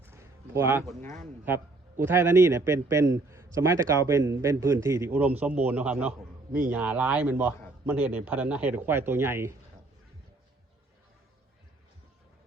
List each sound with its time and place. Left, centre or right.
0.0 s a sound: centre
1.0 s speech: right
1.5 s a man's voice: centre